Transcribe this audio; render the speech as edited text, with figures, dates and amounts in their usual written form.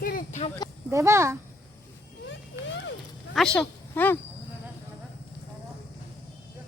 দেবা, আসো। হ্যাঁ।